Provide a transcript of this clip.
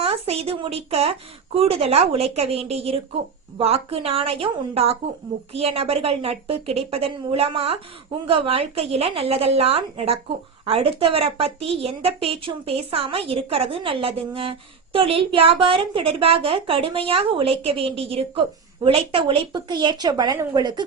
செய்து முடிக்க கூடுதலா உழைக்க வேண்டி இருக்கும். வாக்கு நாணயம் உண்டாகும். முக்கிய நபர்கள் நட்பு கிடைப்பதன் மூலமா உங்க வாழ்க்கையில நல்லதெல்லாம் நடக்கும். அடுத்தவரை பத்தி எந்த பேச்சும் பேசாம இருக்கிறது நல்லதுங்க. தொழில் வியாபாரம் தொடர்பாக கடுமையாக உழைக்க வேண்டி இருக்கும். உழைத்த உழைப்புக்கு ஏற்ற பலன் உங்களுக்கு.